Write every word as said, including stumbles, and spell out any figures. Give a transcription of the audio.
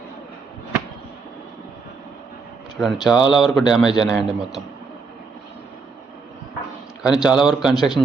చూడండి, చాలా వరకు డ్యామేజ్ అయినాయండి మొత్తం. కానీ చాలా వరకు కన్స్ట్రక్షన్.